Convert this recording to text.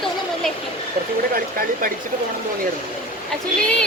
തോന്നുന്നല്ലേ? കുറച്ചുകൂടി കളി പഠിച്ചിട്ട് പോകണം തോന്നിയായിരുന്നു. ആക്ച്വലി.